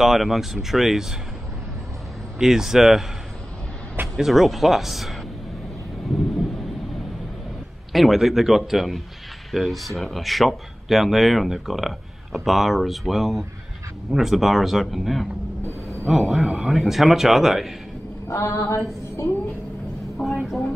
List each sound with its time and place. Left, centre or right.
0.0 s speech: centre
2.3 s speech: centre
4.2 s speech: centre
7.9 s speech: centre
18.3 s a sound: left
20.2 s speech: centre